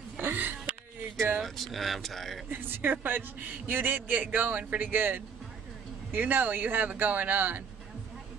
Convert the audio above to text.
There you go. Too much. I'm tired. Too much. You did get going pretty good. You know you have it going on.